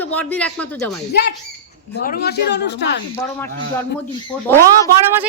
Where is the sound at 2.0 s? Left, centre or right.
Left.